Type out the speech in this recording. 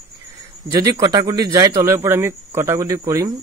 যদি কটাকটি যায়, তলৰ পৰা আমি কটাকটি কৰিম।